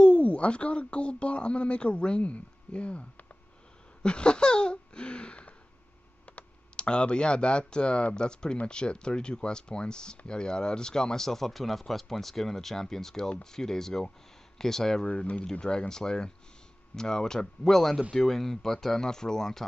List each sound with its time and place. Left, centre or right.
0.0 s speech: left
15.0 s speech: left
15.6 s speech: centre